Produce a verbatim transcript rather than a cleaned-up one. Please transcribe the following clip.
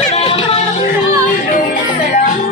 Salamat, Ninong. Salamat.